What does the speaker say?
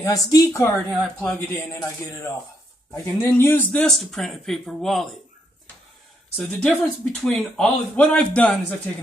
SD card and I plug it in and I get it off. I can then use this to print a paper wallet. So the difference between all of what I've done is I've taken